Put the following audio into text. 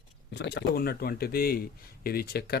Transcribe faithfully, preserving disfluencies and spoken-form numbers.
ఉన్నటువంటిది ఇది చక్కెర.